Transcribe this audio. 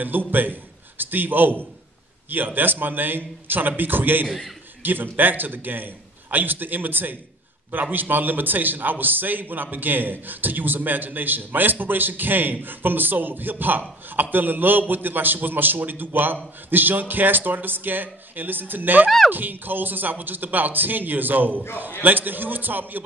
Lupe, Steve O. Yeah, that's my name. Trying to be creative, giving back to the game. I used to imitate, but I reached my limitation. I was saved when I began to use imagination. My inspiration came from the soul of hip-hop. I fell in love with it like she was my shorty doo-wop. This young cat started to scat and listened to Nat King Cole since I was just about 10 years old. Langston Hughes taught me about